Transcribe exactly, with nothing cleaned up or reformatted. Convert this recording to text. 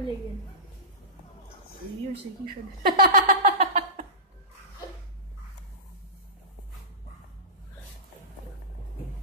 Mirë se kishën.